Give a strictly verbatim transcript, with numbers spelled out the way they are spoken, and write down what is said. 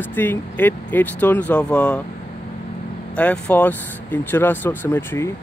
Eight headstones of uh, Air Force in Cheras Road Cemetery.